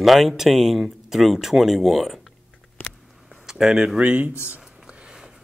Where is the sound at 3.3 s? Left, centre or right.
Centre.